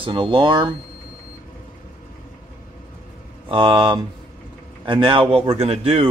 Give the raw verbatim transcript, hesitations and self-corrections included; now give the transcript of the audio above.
An alarm. Um, and now what we're gonna do